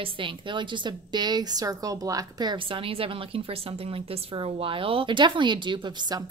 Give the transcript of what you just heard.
Think? They're like just a big circle black pair of sunnies. I've been looking for something like this for a while. They're definitely a dupe of something.